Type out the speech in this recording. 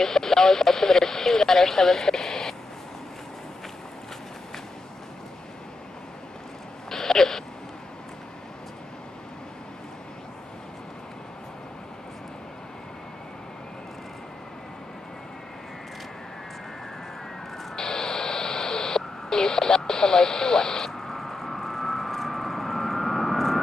Nellis, altimeter 2976. Roger. New Nellis, runway 21.